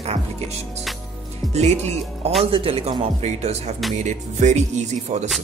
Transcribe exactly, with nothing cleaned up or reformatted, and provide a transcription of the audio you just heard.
Applications. Lately, all the telecom operators have made it very easy for the